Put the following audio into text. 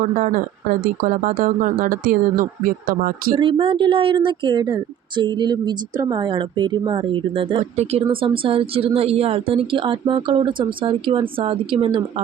കൊണ്ടാണ് പ്രതി കൊലപാതകങ്ങൾ നടത്തിയതെന്നും വ്യക്തമാക്കി. റിമാൻഡിലായിരുന്ന കേഡൽ ജയിലിലും വിചിത്രമായാണ് പെരുമാറിയിരുന്നത്. ഒറ്റയ്ക്കിരുന്ന് സംസാരിച്ചിരുന്ന ഇയാൾ തനിക്ക് ആത്മാക്കളോട് സംസാരിക്കുവാൻ സാധിക്കുമെന്നും.